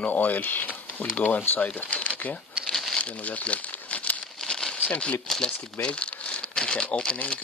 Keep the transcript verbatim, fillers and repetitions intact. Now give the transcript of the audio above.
No oil will go inside it. Okay, then we got like simply plastic bag. You can opening.